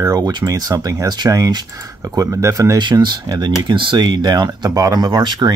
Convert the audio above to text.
Arrow, which means something has changed. Equipment definitions, and then you can see down at the bottom of our screen.